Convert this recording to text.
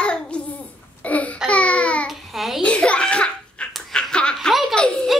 Okay. Hey guys,